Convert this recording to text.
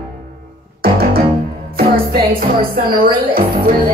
First things first, I'm the realest.